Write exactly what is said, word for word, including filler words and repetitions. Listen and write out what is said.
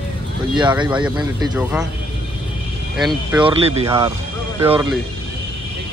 तो ये आ गई भाई अपनी litti chokha in purely Bihar, purely.